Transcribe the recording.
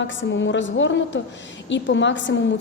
Максимуму розгорнуто і по максимуму.